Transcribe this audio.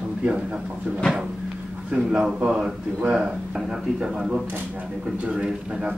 ท่องเที่ยวนะครับของจังหวัดเรา ซึ่งเราก็ถือว่านะครับที่จะมาร่วมแข่งงานใน Adventure Race นะครับ